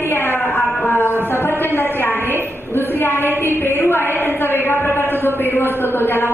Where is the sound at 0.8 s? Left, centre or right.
Left.